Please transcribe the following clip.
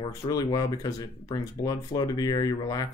Works really well because it brings blood flow to the area, relaxes.